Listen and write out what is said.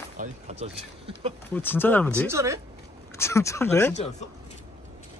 아니, 가짜지. 어, 진짜 닮은데? 진짜네? 진짜네? 진짜였어?